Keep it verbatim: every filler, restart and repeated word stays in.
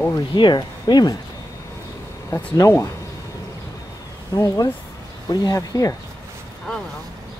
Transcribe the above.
Over here, wait a minute. That's Noah. Noah, what is, what do you have here? I don't know.